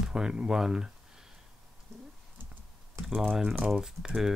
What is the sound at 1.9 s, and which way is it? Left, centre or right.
Typing, right.